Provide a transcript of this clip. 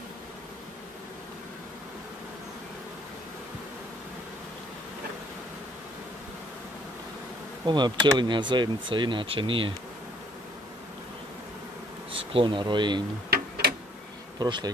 Ova pčelinja zajednica inače nije sklona rojenju. Prošle